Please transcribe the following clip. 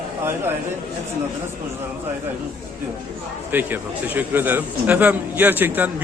Ayrı ayrı hepsinin adına sporcularımızı ayrı ayrı kutluyorum. Peki efendim, teşekkür ederim. Efendim gerçekten.